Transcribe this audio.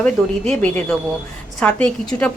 দড়ি দিয়ে বেঁধে দেবো। সাথে কিছুটা।